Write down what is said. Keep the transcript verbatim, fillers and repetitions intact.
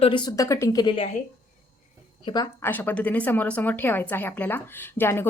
कटोरीसुद्धा cutting केलेली आहे. हे पहा, अशा पद्धतीने समोरासमोर ठेवायचं आहे आपल्याला, जेणेकरून.